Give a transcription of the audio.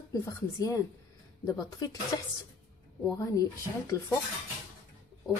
تنفخ مزيان. دابا طفيت لتحت وغاني شعلت الفوق.